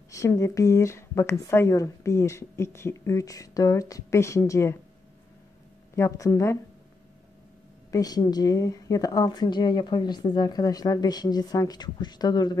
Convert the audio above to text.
Şimdi 1, bakın sayıyorum. 1, 2, 3, 4, 5.ye yaptım ben. 5. ya da 6.ya yapabilirsiniz arkadaşlar. 5. sanki çok uçta durdu.